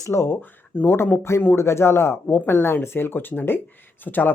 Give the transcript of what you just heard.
లో 133 గజాల open land సేల్కి వచ్చిందండి. సో చాలా